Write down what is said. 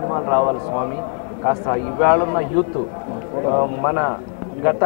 సినిమాలు రావాలి స్వామి. కాస్త ఇవాళ ఉన్న యూత్ మన గత.